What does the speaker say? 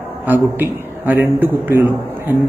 ആ കുട്ടി ആ രണ്ട് കുപ്പികളും എന്റെ